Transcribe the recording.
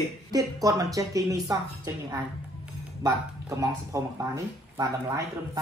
ទៀតគាត់មិនចេះគីមីសោះអញ្ចឹងយើងអាចបាទកំងសៀវភៅមួយក្បាលនេះបាទតម្លៃត្រឹម